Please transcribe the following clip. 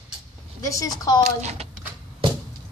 This is called.